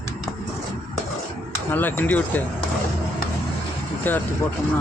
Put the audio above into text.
நல்லா கிண்டி விட்டு முட்டை அரைச்சி போட்டோம்னா.